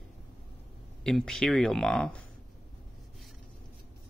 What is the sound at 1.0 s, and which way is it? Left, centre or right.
Speech, centre.